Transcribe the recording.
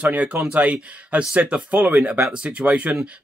Antonio Conte has said the following about the situation.